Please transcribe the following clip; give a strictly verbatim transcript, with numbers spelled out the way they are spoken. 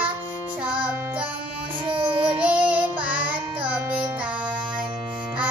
সপ্তম সুরে বা তবে তান।